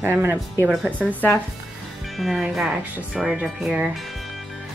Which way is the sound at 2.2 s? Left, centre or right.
Centre.